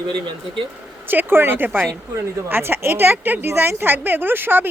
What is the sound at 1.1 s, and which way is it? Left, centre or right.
A woman's voice, right.